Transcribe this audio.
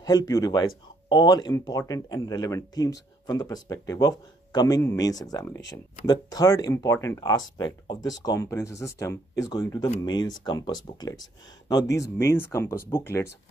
Help you revise all important and relevant themes from the perspective of coming mains examination. The third important aspect of this comprehensive system is going to the mains compass booklets. Now, these mains compass booklets